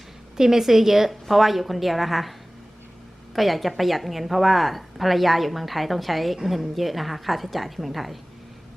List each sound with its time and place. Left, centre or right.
0.3 s a woman's voice: centre
3.3 s a woman's voice: centre